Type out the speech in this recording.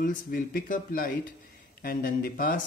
Will pick up light and then they pass.